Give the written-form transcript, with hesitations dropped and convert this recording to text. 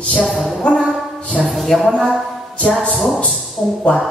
Shuffle diagonal, shuffle diagonal, jazz box, un quart.